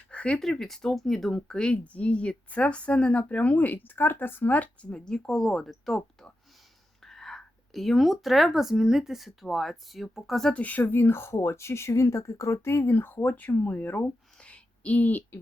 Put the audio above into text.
Хитрі підступні думки, дії, це все не напряму, і карта смерті на дні колоди. Тобто йому треба змінити ситуацію, показати, що він хоче, що він такий крутий, він хоче миру. І